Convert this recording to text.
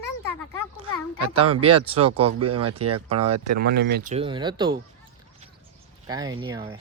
તમે બે જ છો કોક બે માંથી એક, પણ હવે અત્યારે મને મેં જોયું નતું, કાંઈ નહીં હવે.